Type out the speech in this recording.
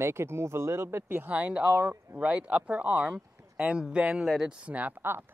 Make it move a little bit behind our right upper arm and then let it snap up.